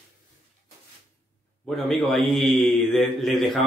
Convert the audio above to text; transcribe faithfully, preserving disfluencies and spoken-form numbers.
Bueno amigos, ahí de, les dejaba.